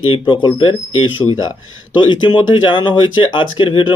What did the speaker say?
এই প্রকল্পের এই সুবিধা। তো ইতিমধ্যেই জানানো হয়েছে আজকের ভিডিওর।